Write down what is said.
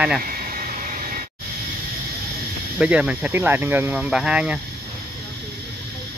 Nè. Bây giờ mình sẽ tiến lại gần bà Hai nha.